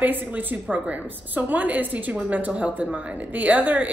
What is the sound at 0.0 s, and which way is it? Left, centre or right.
A woman's voice, right.